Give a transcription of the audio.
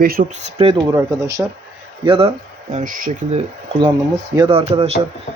530 sprey de olur arkadaşlar. Ya da yani şu şekilde kullandığımız ya da arkadaşlar.